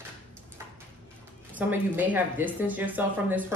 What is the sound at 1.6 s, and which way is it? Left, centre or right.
Speech, centre.